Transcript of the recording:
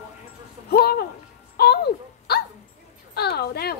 Oh, oh, oh, oh, that.